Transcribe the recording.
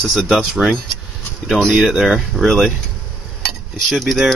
It's just a dust ring. You don't need it there, really. It should be there.